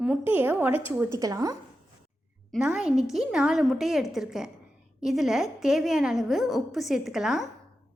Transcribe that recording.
முட்டையை உடச்சி ஊற்றிக்கலாம். நான் இன்றைக்கி 4 முட்டையை எடுத்திருக்கேன். இதில் தேவையான அளவு உப்பு சேர்த்துக்கலாம்.